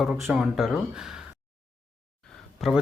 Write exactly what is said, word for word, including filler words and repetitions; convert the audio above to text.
వృక్షం అంటారు.